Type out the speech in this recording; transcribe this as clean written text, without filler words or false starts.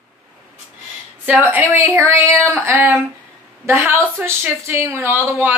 So anyway, here I am. The house was shifting when all the water